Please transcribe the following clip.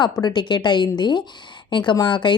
అప్పుడు టికెట్ అయింది. ఇంకా మాకైతే.